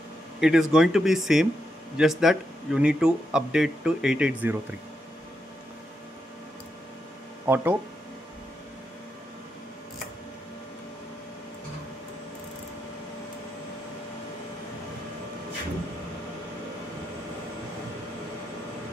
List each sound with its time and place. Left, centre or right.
0.4 s speech: centre
7.4 s speech: centre